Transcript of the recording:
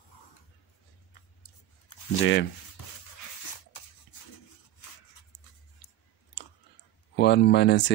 যে 1 মাইনাস।